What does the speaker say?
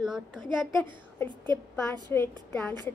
Lost हो जाते हैं और इसके पासवर्ड डाल सकते।